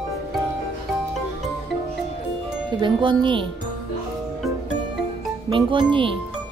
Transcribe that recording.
맹구 언니, 맹구 언니.